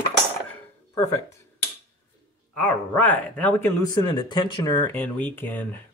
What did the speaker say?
Perfect. All right, now we can loosen the tensioner and we can